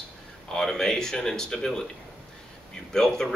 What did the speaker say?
automation, and stability. You built the